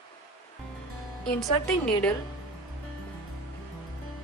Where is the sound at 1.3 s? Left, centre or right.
Centre.